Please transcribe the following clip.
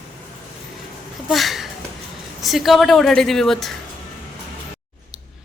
ಅಪ್ಪ, ಸಿಕ್ಕಾಪಟ್ಟೆ ಓಡಾಡಿದ್ದೀವಿ ಇವತ್ತು.